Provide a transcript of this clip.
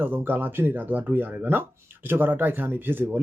တော်ဆုံးကာလဖြစ်နေတာသွားတွေ့ရတယ်ဗျနော်။တချို့ကတော့တိုက်ခန်းတွေဖြစ်စေပေါ့။